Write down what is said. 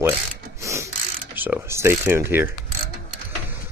Went. So stay tuned here.